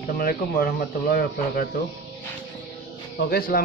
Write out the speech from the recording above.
Assalamualaikum warahmatullahi wabarakatuh. Oke,